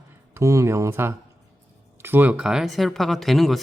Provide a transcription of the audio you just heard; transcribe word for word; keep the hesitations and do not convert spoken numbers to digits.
동명사 주어 역할, 셰르파가 되는 것은.